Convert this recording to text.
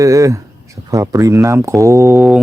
สภาพริมน้ำโขง